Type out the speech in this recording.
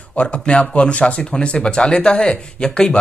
और अपने आप को अनुशासित होने से बचा लेता है, या कई बार।